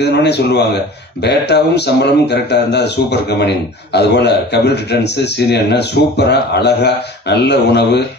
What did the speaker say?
சொல்லுவாங்க, பேட்டாவும் சம்பளமும் கரெக்டாக இருந்தால் அது சூப்பர் கம்பெனின்னு. அதுபோல் கபில் ரிட்டர்ன்ஸு சீனியர்னா சூப்பராக அழகாக நல்ல உணவு.